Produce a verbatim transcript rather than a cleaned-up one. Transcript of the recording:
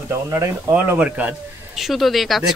ওড়নাটা কিন্তু all over কাজ, সুতো দিয়ে কাজ।